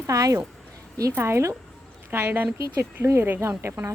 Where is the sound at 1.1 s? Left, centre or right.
Right.